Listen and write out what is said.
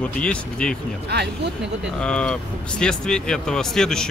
Есть, где их нет. А, льготный вот это. Вследствие этого следующий.